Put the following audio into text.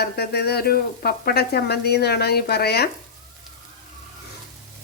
യഥാർത്ഥത്തിൽ ഒരു പപ്പട ചമ്മന്തി എന്ന് വേണമെങ്കിൽ പറയാം.